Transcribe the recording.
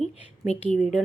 మీకు ఈ వీడియో.